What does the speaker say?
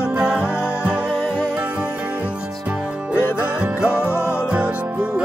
Night with the colors blue.